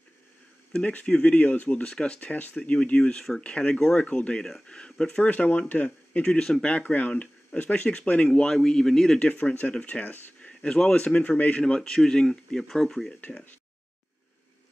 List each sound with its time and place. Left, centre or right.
0.7 s speech: left
4.4 s speech: centre
4.6 s speech: centre
5.2 s speech: left
6.8 s speech: left
8.3 s speech: centre
9.2 s speech: left
10.6 s speech: centre
11.1 s speech: left
11.6 s speech: centre